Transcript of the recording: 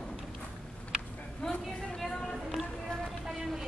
No, es que yo se lo había dado a la señora que era vegetariano y